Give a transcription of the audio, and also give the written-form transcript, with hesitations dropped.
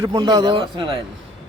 ഇരിപ്പുണ്ടോ അതോ? വർഷങ്ങളായല്ലോ.